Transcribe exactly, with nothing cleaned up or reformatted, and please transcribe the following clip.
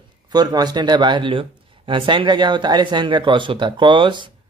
Four constant है, बाहर लो। Sign का क्या होता है? अरे साइन का कॉस होता, कॉस।